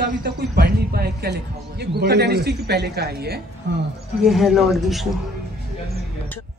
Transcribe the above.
अभी तक कोई पढ़ नहीं पाया क्या लिखा हुआ है। ये गुप्ता डायनेस्टी के पहले का ही है। हाँ। ये है लॉर्ड विष्णु।